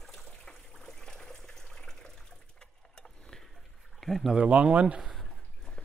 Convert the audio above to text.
Okay, another long one.